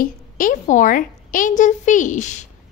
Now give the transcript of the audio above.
A for angelfish.